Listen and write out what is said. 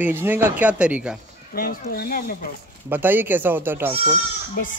भेजने का क्या तरीका है? ट्रांसपोर्ट है ना अपने पास। बताइए कैसा होता है ट्रांसपोर्ट? बस।